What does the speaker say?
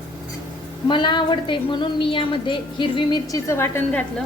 मला आवडते म्हणून मी यामध्ये हिरवी मिरचीचं वाटण घातलं.